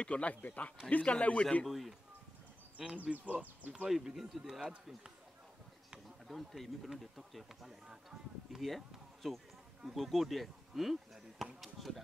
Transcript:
Your life better. This kind life wey dey. Resemble you. Before you begin to dey act film. I don tell you, make you no dey talk to your papa like that. You hear? So we go go there. Hmm? Daddy, thank you. So that.